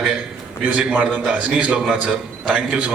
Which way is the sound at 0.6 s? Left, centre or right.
Right.